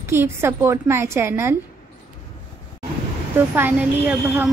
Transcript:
Keep support my channel. तो finally अब हम